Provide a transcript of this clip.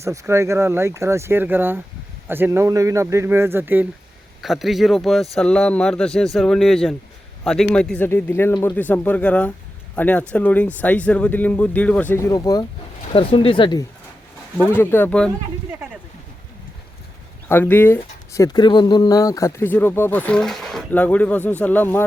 Subscribe करा, like करा, share करा. असे नवनवीन अपडेट मिळत जातील. खात्रीची रोपं, सल्ला, मार्गदर्शन, सर्व नियोजन. अधिक माहितीसाठी दिलेल्या नंबरवरती संपर्क करा. आणि आजचं लोडिंग साई सरबती लिंबू, 1.5 वर्षाची रोपं खरसुंडीसाठी बघू शकतो आपण. अगदी शेतकरी बंधूंना खात्रीची रोपापासून, लागवडीपासून सल्ला.